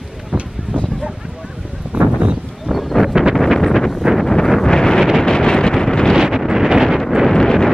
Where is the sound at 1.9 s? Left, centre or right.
Right.